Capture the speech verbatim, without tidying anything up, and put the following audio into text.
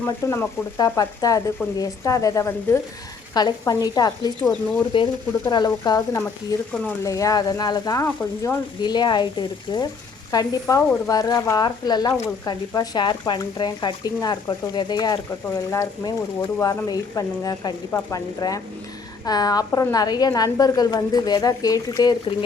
மட்டும் நம்ம கொடுத்தா பத்தாது, கொஞ்சம் எக்ஸ்ட்ரா விதை வந்து கலெக்ட் பண்ணிவிட்டு அட்லீஸ்ட் ஒரு நூறு பேருக்கு கொடுக்குற அளவுக்காவது நமக்கு இருக்கணும் இல்லையா? அதனால தான் கொஞ்சம் டிலே ஆகிட்டு இருக்குது. கண்டிப்பாக ஒரு வர வாரத்துலலாம் உங்களுக்கு கண்டிப்பாக ஷேர் பண்ணுறேன். கட்டிங்காக இருக்கட்டும், விதையாக இருக்கட்டும், எல்லாருக்குமே ஒரு ஒரு வாரம் வெயிட் பண்ணுங்கள், கண்டிப்பாக பண்ணுறேன். அப்புறம் நிறைய நண்பர்கள் வந்து விதை கேட்டுகிட்டே இருக்கிறீங்க.